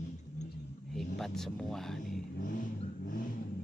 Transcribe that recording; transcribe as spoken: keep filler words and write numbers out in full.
Hebat semua nih.